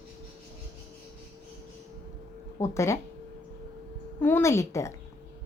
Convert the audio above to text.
ഉത്തരം 3 ലിറ്റർ.